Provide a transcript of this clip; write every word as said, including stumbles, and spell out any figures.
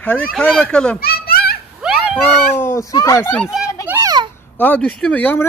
Hadi kay bakalım. Oo, süpersiniz. Aa, düştü mü? Yağmur.